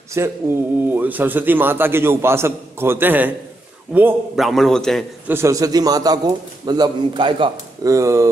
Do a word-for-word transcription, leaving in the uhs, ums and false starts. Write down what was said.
से सरस्वती माता के जो उपासक होते हैं वो ब्राह्मण होते हैं। तो सरस्वती माता को मतलब काय का।